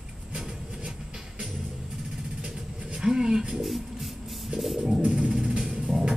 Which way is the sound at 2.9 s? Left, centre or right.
Right.